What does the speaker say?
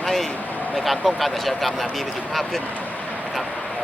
ให้ในการป้องกันอาชญากรรมนะมีประสิทธิภาพขึ้น นะครับ